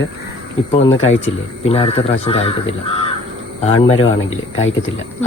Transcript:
ഇപ്പോൾ ഒന്ന് കായ്ച്ചില്ലേ, പിന്നെ അടുത്ത പ്രാവശ്യം കായ്ക്കത്തില്ല. ആൺമരമാണെങ്കിൽ കായ്ക്കത്തില്ല.